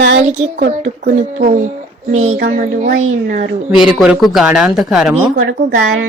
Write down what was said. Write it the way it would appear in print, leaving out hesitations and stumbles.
గాలికి కొట్టుకుని పోవు మేఘములు అయి ఉన్నారు. వీరి కొరకు గాఢాంధకారము. వీరి కొరకు.